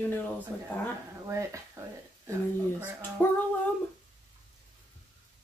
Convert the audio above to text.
Noodles like that. Wait. And then you just twirl them.